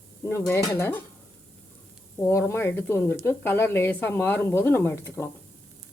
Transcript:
இன்னும் வேகலை, ஓரமாக எடுத்து வந்திருக்கு. கலர் லேசாக மாறும்போது நம்ம எடுத்துக்கலாம்.